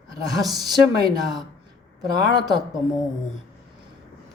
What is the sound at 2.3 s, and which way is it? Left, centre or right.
Speech, centre.